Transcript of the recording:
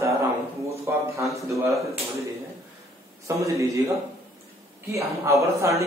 चाह रहा हूं वो उसको आप ध्यान से दोबारा से समझ लीजिएगा कि हम आवर्त सारणी।